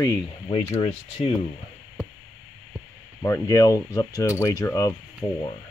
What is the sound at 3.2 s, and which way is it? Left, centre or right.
Speech, centre.